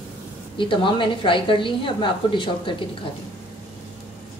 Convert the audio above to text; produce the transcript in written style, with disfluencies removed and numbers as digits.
ये तमाम मैंने फ्राई कर ली हैं। अब मैं आपको डिश आउट करके दिखाती हूँ।